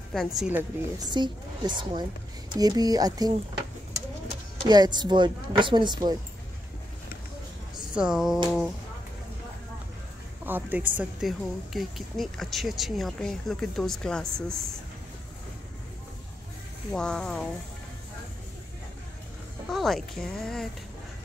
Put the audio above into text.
Fancy लग रही है। See this one, ये भी I think, yeah, it's wood, this one is wood. So आप देख सकते हो कि कितनी अच्छी अच्छी यहाँ पे, look at those glasses, wow, I like it.